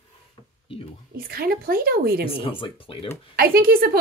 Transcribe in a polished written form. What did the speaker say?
Ew. He's kind of Play-Doh-y to me. Sounds like Play-Doh. I think he's supposed